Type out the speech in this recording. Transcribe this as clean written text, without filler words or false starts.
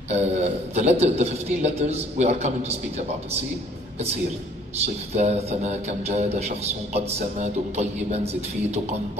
The 15 letters we are coming to speak about it. See, it's here. صف ذا ثنا كم جاد شخص قد سما دم طيبا زد في تقى.